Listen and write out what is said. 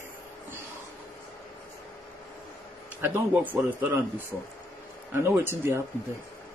I don work for restaurant before. I know wetin dey happen there.